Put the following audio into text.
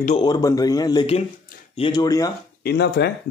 दो और बन रही हैं, लेकिन ये जोड़ियाँ इनफ हैं।